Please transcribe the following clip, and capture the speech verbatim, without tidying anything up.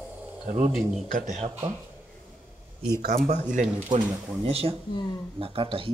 Tarudi nikate hapa hii kamba ile nilikuwa nimekuonyesha, Mm. nakata hii.